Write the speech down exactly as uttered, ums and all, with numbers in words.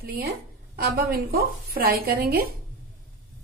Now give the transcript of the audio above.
लिए। अब हम इनको फ्राई करेंगे।